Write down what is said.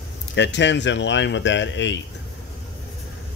That 10's in line with that 8.